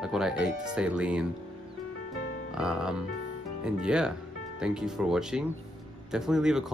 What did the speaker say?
Like what I ate to stay lean. And yeah, thank you for watching. Definitely leave a comment.